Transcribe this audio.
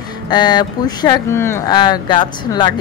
পুঁইশাক গাছ।